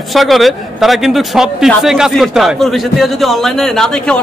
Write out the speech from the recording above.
ব্যবসা করে তারা কিন্তু সব টিপসে কাজ করতে হয়। চাঁদপুর থেকে যদি অনলাইনে না দেখে।